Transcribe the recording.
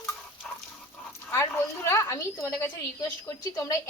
আর বন্ধুরা, আমি তোমাদের কাছে রিকোয়েস্ট করছি, তোমরা।